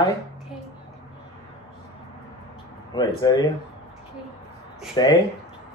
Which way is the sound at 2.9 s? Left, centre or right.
Centre.